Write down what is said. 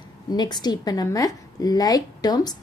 Next இப்போ நம்ம like terms.